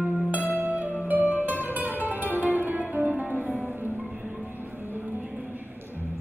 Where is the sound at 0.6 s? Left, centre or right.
Right.